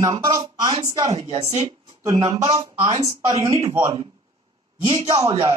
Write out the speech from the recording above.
Number of ions क्या रह गया? सेम। तो number of ions per unit volume ये क्या हो जाएगा?